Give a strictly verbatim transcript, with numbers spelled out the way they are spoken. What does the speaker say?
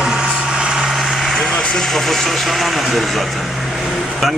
Benim hepsi kafası çalışanlarla dolu zaten. Ben